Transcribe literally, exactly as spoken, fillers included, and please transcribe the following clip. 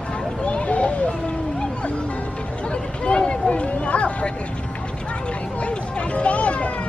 Right there.